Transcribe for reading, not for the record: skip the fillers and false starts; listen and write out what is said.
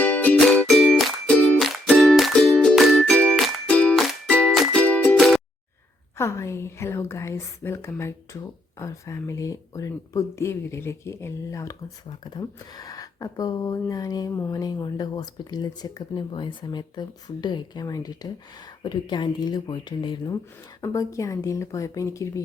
Hi, hello guys, welcome back to our family. ഒരു പുതിയ വീഡിയോയിലേക്ക് എല്ലാവർക്കും സ്വാഗതം. അപ്പോൾ ഞാൻ മോനെയും കൊണ്ട് ഹോസ്പിറ്റലിൽ ചെക്കപ്പിന് പോയ സമയത്ത് ഫുഡ് കഴിക്കാൻ വേണ്ടിയിട്ട് ഒരു ക്യാൻറ്റീനിൽ പോയിട്ടുണ്ടായിരുന്നു. അപ്പോൾ ക്യാൻറ്റീനിൽ പോയപ്പോൾ എനിക്കൊരു